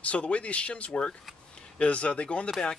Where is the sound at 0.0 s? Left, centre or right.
Left.